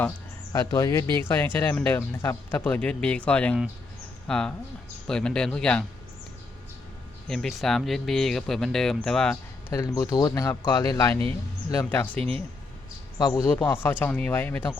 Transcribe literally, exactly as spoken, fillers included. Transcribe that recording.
ตัว USB ก็ยังใช้ได้เหมือนเดิมนะครับ ถ้าเปิด USB ก็ยัง เปิดเหมือนเดิมทุกอย่าง เอ็ม พี สาม USB ก็เปิดเหมือนเดิม แต่ว่าถ้าเล่นบลูทูธนะครับ ก็เล่นลายนี้ เริ่มจากสีนี้ ว่าบลูทูธผมเอาเข้าช่องนี้ไว้ไม่ต้อง